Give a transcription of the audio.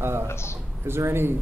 Is there any